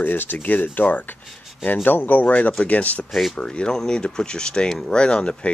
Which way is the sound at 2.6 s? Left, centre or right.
Left.